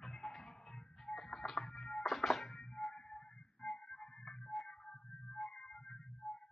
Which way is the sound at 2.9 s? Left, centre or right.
Centre.